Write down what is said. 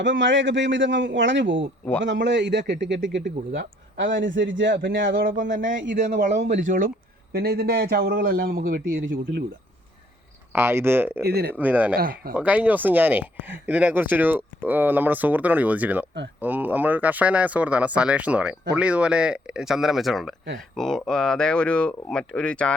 അപ്പം മഴയൊക്കെ പെയ്യുമ്പോൾ ഇതങ്ങ് വളഞ്ഞു പോകും. അപ്പം നമ്മൾ ഇതേ കെട്ടി കെട്ടി കെട്ടി കൊടുക്കുക. അതനുസരിച്ച് പിന്നെ അതോടൊപ്പം തന്നെ ഇതൊന്ന് വളവും വലിച്ചോളും. പിന്നെ ഇതിന്റെ ചവറുകളെല്ലാം നമുക്ക് വെട്ടി ഇതിന് ചുവട്ടിൽ വിടാം. ഇതിന് തന്നെ. കഴിഞ്ഞ ദിവസം ഞാനേ ഇതിനെക്കുറിച്ചൊരു നമ്മുടെ സുഹൃത്തിനോട് ചോദിച്ചിരുന്നു. നമ്മൾ കർഷകനായ സുഹൃത്താണ്, സലേഷ് എന്ന് പറയും. പുള്ളി ഇതുപോലെ ചന്ദനം വെച്ചിട്ടുണ്ട്. അദ്ദേഹം ഒരു